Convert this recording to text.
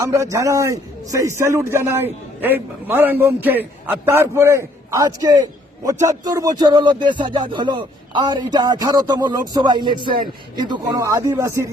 আমরা জানাই, সেই স্যালুট জানাই এই মারাং গমকে। আর তারপরে আজকে 75 বছর হলো দেশ আজাদ হলো, আর এটা 18তম লোকসভা ইলেকশন, কিন্তু কোন আদিবাসীর।